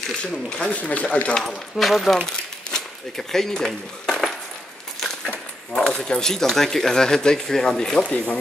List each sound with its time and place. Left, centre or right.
0.2 s speech: left
1.5 s speech: centre
5.3 s speech: centre
8.0 s speech: left